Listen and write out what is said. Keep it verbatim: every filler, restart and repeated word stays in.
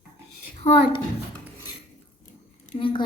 Short.